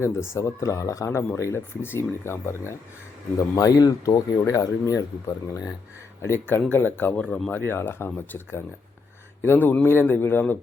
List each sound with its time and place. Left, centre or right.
0.0 s speech: left
1.1 s speech: left
3.3 s speech: left
4.4 s speech: left
6.2 s speech: left